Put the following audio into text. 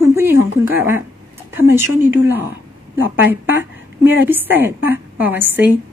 คุณผู้หญิงของคุณก็แบบว่าทำไมช่วงนี้ดูหล่อหล่อไปปะมีอะไรพิเศษปะบอกมาสิ